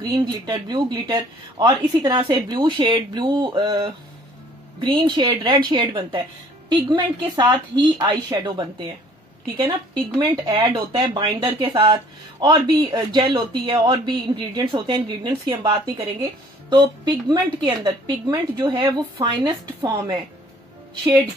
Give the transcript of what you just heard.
Green glitter, blue glitter और इसी तरह से blue shade, blue green shade, red shade बनता है। पिगमेंट के साथ ही आई शेडो बनते हैं, ठीक है ना। पिगमेंट ऐड होता है बाइंडर के साथ, और भी जेल होती है और भी इंग्रेडिएंट्स होते हैं, इंग्रेडिएंट्स की हम बात नहीं करेंगे। तो पिगमेंट के अंदर, पिगमेंट जो है वो फाइनेस्ट फॉर्म है शेड।